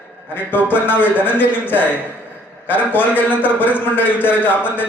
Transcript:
आणि टोपण नाव हे धनंजय निमसे आहे. कारण कॉल केल्यानंतर बरेच मंडळी विचारायचे आपण.